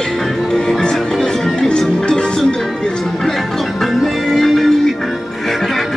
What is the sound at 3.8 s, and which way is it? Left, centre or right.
Music, centre.